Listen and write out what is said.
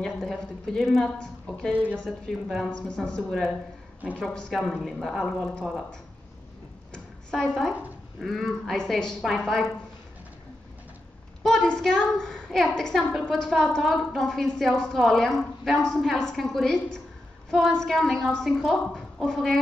Jättehäftigt på gymmet. Okej, vi har sett fuelbands med sensorer. Men kroppsskanning, Linda, allvarligt talat. Sci-fi? I say sci-fi. Bodyscan är ett exempel på ett företag. De finns i Australien. Vem som helst kan gå dit, få en skanning av sin kropp och få reda